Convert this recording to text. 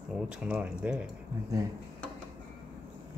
오, 장난 아닌데. 네.